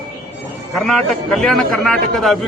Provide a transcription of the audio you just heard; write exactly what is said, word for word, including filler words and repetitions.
ಕರ್ನಾಟಕ ಕಲ್ಯಾಣ ಕರ್ನಾಟಕದ ಅಭಿವೃದ್ಧಿ.